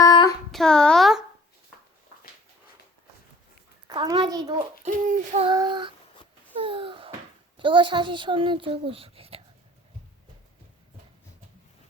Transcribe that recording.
자, 강아지도 인사. 제가 사실 손을 들고 있습니다.